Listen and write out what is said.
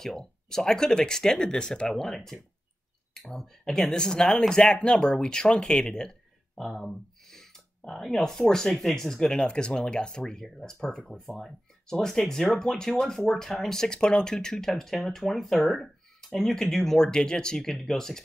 So I could have extended this if I wanted to. Again, this is not an exact number. We truncated it. 4 sigfigs is good enough because we only got 3 here. That's perfectly fine. So let's take 0.214 times 6.022 times 10 to the 23rd. And you could do more digits. You could go 6.